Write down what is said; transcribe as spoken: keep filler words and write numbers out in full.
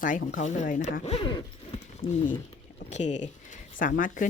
ไซต์ของเขาเลยนะคะ นี่ โอเค สามารถเคลื่อน